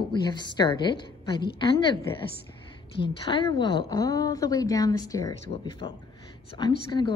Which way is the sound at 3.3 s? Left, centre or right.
Centre.